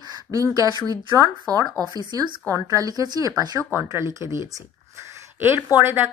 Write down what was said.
Being cash withdrawn for office use, contra লিখেছি, এপাশেও contra লিখে দিয়েছি। এরপরে দেখো।